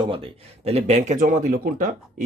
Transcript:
জমা দেয়। তাহলে ব্যাংকে জমা দিল কোনটা?